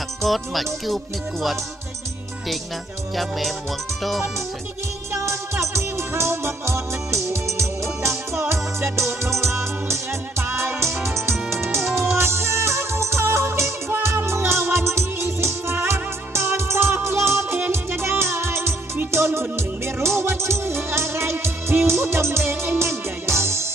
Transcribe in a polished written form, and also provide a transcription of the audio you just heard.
กอดมาจูบนี่กวด เต็งนะ เจ้าแม่ม่วงต้อง จะยิงโจรกลับวิ่งเข้ามากอดและจูบหนูดังฟอด จะโดดลงหลังเรือนไป หมวดคะ หนูขอแจ้งความเมื่อวันที่ 13 ตอน 2 ยามเห็นจะได้ มีโจรคนหนึ่งไม่รู้ว่าชื่ออะไร ผิวดำแดงไอ้นั่นใหญ่ๆ